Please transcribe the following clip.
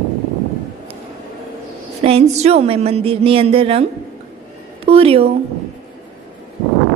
Friends, જો મેં મંદિરની અંદર રંગ પૂર્યો.